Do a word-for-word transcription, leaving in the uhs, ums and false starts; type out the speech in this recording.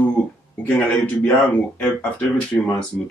Ukiangalia YouTube yangu, ev- after every three months.